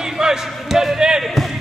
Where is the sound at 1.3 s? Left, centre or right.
Centre.